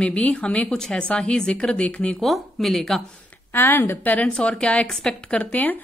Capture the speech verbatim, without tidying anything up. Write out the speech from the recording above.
में भी हमें कुछ ऐसा ही जिक्र देखने को मिलेगा। एंड पेरेंट्स और क्या एक्सपेक्ट करते हैं?